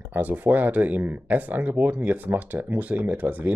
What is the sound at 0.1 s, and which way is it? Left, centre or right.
Speech, right.